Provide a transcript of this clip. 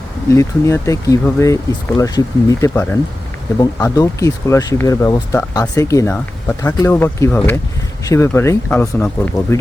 লিথুনিয়াতে কিভাবে স্কলারশিপ নিতে পারেন এবং আদৌ কি স্কলারশিপের ব্যবস্থা আছে কি না, বা থাকলেও বা কীভাবে, সে ব্যাপারেই আলোচনা করব।